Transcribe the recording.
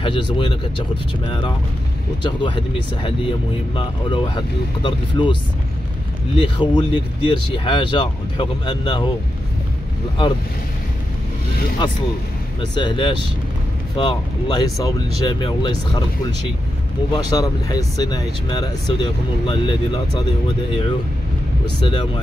حاجة زوينة كتاخذ في تماره وتاخذ واحد المساحة اللي هي مهمة، اولا واحد القدر الفلوس اللي يخول لك دير شي حاجة، بحكم انه الأرض الأصل ما ساهلاش. فالله يصاوب للجميع والله يسخر لكل شيء. مباشرة من الحي الصناعي تمارة، استودعكم الله الذي لا تضيع ودائعه، والسلام.